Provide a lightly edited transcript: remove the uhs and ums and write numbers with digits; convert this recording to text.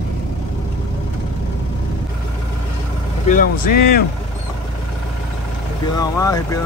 Ribeirãozinho. Ribeirão lá, Ribeirão.